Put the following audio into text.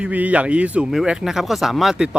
อย่าง Isuzu Mu X นะครับก็สามารถติดต่อ